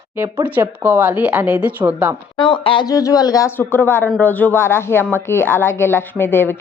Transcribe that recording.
ఎప్పుడు చెప్పుకోవాలి అనేది చూద్దాం. మనం యాజ్ యూజువల్గా శుక్రవారం రోజు వారాహి అమ్మకి అలాగే లక్ష్మీదేవికి.